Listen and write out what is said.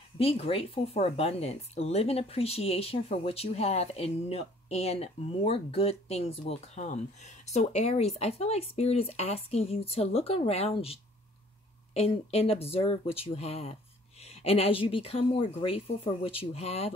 Be grateful for abundance. Live in appreciation for what you have, and more good things will come. So Aries, I feel like Spirit is asking you to look around and observe what you have. And as you become more grateful for what you have,